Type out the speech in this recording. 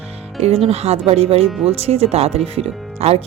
এরা যেন হাত বাড়িয়ে বাড়িয়ে বলছে যে তাড়াতাড়ি ফিরো। আর।